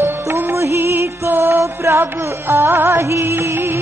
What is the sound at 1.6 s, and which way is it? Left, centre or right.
Music, right.